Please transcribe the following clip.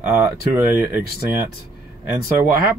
to an extent. And so what happened